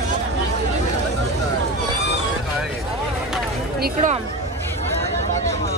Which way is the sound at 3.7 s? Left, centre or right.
Right.